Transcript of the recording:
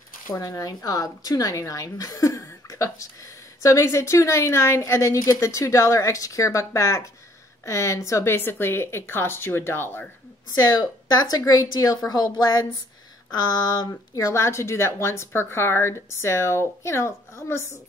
$4.99, $2.99. Gosh. So it makes it $2.99, and then you get the $2 extra care buck back. And so basically it costs you $1. So that's a great deal for WholeBlends. You're allowed to do that once per card. So, you know, almost